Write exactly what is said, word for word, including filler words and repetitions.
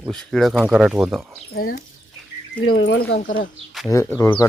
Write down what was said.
ఉసికిడ కంకర అటు పోదాం. ఇక్కడ పోయమను కంకర. ఏ రోడ్డు.